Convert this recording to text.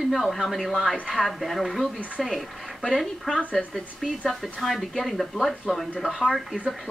To know how many lives have been or will be saved, but any process that speeds up the time to getting the blood flowing to the heart is a plus.